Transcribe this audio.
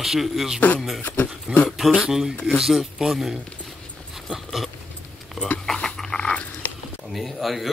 Shit is running, and that personally isn't funny. Nee,